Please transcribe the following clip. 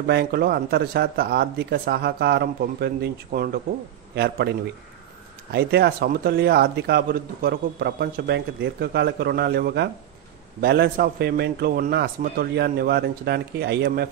బ్యాంకులు అంతర్జాతీయ ఆర్థిక సహకారం పెంపొందించుకొనుటకు ఏర్పడినవి. అయితే ఆ సమతుల్య ఆర్థికాభివృద్ధి కొరకు ప్రపంచ బ్యాంకు దీర్ఘకాలిక రుణాలు ఇవ్వగా, బ్యాలెన్స్ ఆఫ్ పేమెంట్లో ఉన్న అసమతుల్యాన్ని నివారించడానికి IMF.